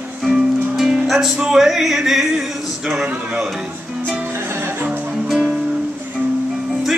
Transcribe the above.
That's the way it is. Don't remember the melody.